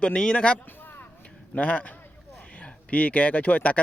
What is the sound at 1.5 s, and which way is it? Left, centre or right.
Speech, left.